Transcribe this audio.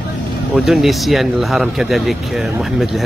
ودون نسيان الهرم كذلك محمد.